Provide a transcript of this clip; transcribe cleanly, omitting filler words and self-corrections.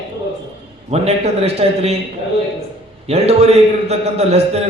1 hectare ಅಂದ್ರೆ ಎಷ್ಟಾಯ್ತು ರೀ? 2.5 ಎಕರೆ ಇರ್ತಕ್ಕಂಥ ಲೆಸ್ ದೆನ್.